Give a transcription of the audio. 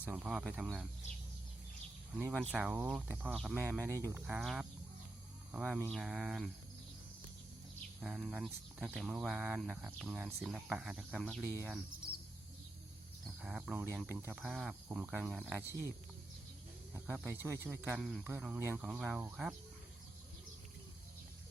ส่งพ่อไปทำงาน วันนี้วันเสาร์แต่พ่อกับแม่ไม่ได้หยุดครับ เพราะว่ามีงาน วันตั้งแต่เมื่อวานนะครับ เป็นงานศิลปะหัตถกรรมนักเรียนนะครับ โรงเรียนเป็นเจ้าภาพกลุ่มการงานอาชีพนะครับไปช่วยกันเพื่อโรงเรียนของเราครับ